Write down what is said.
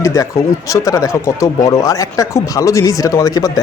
দেখো উচ্চতাটা দেখো কত বড়। আর একটা খুব ভালো জিনিস যেটা তোমাদেরকে এবার।